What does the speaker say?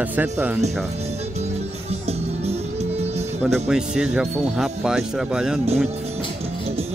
60 anos já. Quando eu conheci ele já foi um rapaz trabalhando muito.